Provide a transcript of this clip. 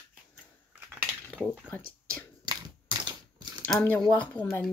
Trop pratique. Un miroir pour ma